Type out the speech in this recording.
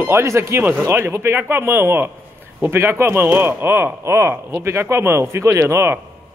Olha isso aqui, moça. Olha, vou pegar com a mão, ó. Vou pegar com a mão, ó, ó, ó. Vou pegar com a mão. Fica olhando, ó.